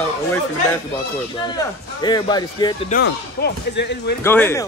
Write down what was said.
Away from the basketball court, bro. Everybody scared to dunk. Come on. Go ahead.